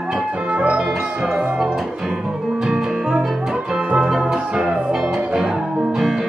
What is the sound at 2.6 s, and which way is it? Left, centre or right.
Music, centre.